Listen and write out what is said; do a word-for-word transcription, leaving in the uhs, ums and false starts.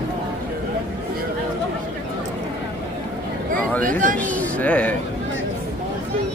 Oh, these are sick.